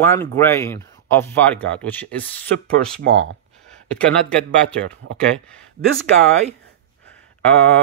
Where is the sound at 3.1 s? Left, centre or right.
Right.